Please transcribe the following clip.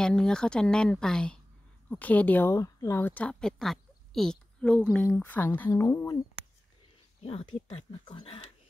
เนื้อเขาจะแน่นไป โอเค เดี๋ยวเราจะไปตัดอีกลูกนึงฝั่งทางนู้น เดี๋ยวเอาที่ตัดมาก่อนค่ะ